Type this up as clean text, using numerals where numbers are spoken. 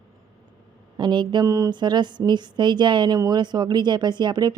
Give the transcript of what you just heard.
અને એકદમ સરસ મિક્સ થઈ જાય અને મોરસ ઓગળી જાય પછી આપણે.